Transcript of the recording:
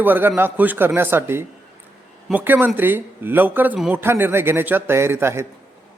वर्गांना खुश करण्यासाठी मुख्यमंत्री लवकरच मोठा निर्णय घेण्याच्या तयारीत आहेत.